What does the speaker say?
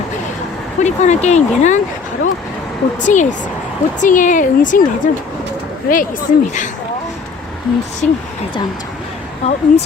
프리파는 게임기는 바로 5층에 있어요. 5층에 음식 매장에 있습니다. 음식 매장죠. 음식.